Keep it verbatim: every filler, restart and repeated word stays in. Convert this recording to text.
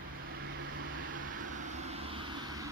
(no speech)